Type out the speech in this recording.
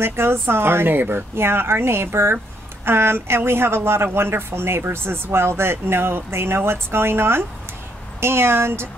That goes on. Our neighbor. Yeah, our neighbor. And we have a lot of wonderful neighbors as well that know what's going on. And